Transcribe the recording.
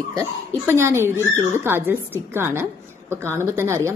ഇപ്പൊ ഞാൻ എഴുതിയിരിക്കുന്നത് കാജൽ സ്റ്റിക്കാണ്. അപ്പൊ കാണുമ്പോൾ തന്നെ അറിയാം.